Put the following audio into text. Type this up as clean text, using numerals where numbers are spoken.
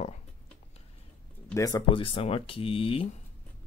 Ó. Dessa posição aqui.